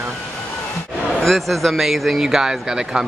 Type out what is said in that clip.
This is amazing. You guys gotta come